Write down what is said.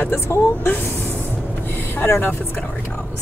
This whole, I don't know if it's gonna work out.